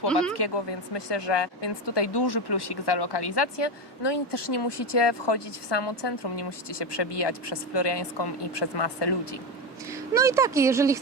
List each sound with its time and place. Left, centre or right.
0.1 s speech: centre
0.3 s speech: left
9.9 s speech: centre